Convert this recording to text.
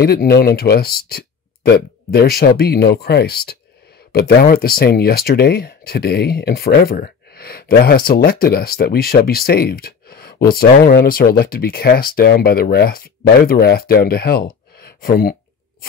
It known unto us that there shall be no Christ. But thou art the same yesterday, today, and forever. Thou hast elected us that we shall be saved, whilst all around us are elected to be cast down by the wrath down to hell, from